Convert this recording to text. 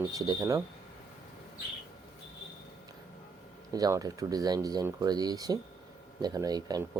নিচ্ছি, দেখে নাও। জামাটা একটু ডিজাইন ডিজাইন করে দিয়েছি, দেখে নাও এই প্যান্ট।